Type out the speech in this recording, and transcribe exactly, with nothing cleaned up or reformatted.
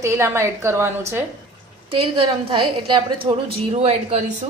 તેલ આમાં એડ કરવાનું છે. તેલ ગરમ થાય એટલે આપણે થોડું જીરું એડ કરીશું.